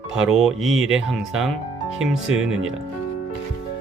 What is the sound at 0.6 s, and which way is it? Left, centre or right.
Speech, right.